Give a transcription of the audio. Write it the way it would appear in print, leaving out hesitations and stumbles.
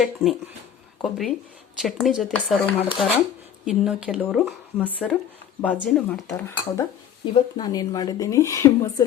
ಚಟ್ನಿ, ಕೊಬ್ಬರಿ ಚಟ್ನಿ ಜೊತೆ ಸರ್ವ್ ಮಾಡ್ತಾರೆ. ಇನ್ನು ಕೆಲವರು ಮೊಸರು ಬಾಜಿನೂ ಮಾಡ್ತಾರೆ, ಹೌದಾ? ಇವತ್ತು ನಾನೇನು ಮಾಡಿದ್ದೀನಿ, ಮೊಸರು.